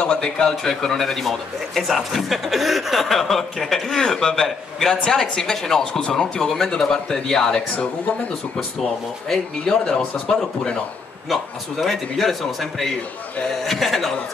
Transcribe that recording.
Quando il calcio, ecco, non era di moda. Esatto. Ok, va bene. Grazie Alex. Invece no, scusa, un ultimo commento da parte di Alex. Un commento su quest'uomo. È il migliore della vostra squadra oppure no? No, assolutamente, il migliore sono sempre io. No,